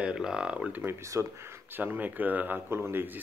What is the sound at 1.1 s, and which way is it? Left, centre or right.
Speech, right.